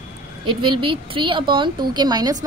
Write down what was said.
It will be 3 upon 2k minus